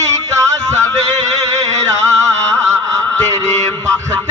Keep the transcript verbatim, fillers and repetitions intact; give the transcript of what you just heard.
का सवेरा, तेरे बख्त।